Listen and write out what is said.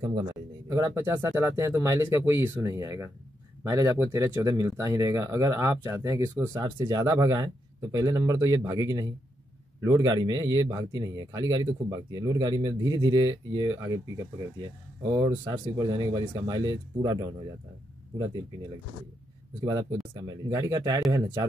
कम का माइलेज नहीं देगा। अगर आप 50-60 चलाते हैं तो माइलेज का कोई इशू नहीं आएगा, माइलेज आपको 13-14 मिलता ही रहेगा। अगर आप चाहते हैं कि इसको 60 से ज़्यादा भगाएं तो पहले नंबर तो ये भागेगी नहीं, लोड गाड़ी में ये भागती नहीं है, खाली गाड़ी तो खूब भागती है, लोड गाड़ी में धीरे धीरे ये आगे पिकअप पकड़ती है और 60 से ऊपर जाने के बाद इसका माइलेज पूरा डाउन हो जाता है, पूरा तेल पीने लगती है ये। उसके बाद आपको 10 का माइलेज। गाड़ी का टायर जो है ना चारों।